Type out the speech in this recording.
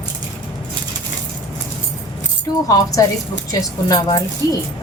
Two half saris book చేసుకున్న వాళ్ళకి.